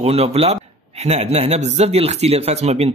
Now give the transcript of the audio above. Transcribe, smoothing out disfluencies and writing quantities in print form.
Renouvelable. حنا عندنا هنا بزاف ديال الاختلافات ما بين.